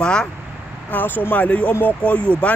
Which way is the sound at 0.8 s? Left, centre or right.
Left.